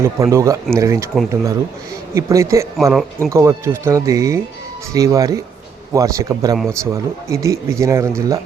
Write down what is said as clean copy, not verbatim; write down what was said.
పండుగ నిర్వహించుకుంటున్నారు. ఇప్పుడైతే మనం ఇంకోవైపు చూస్తున్నది శ్రీవారి వార్షిక బ్రహ్మోత్సవాలు. ఇది విజయనగరం జిల్లా.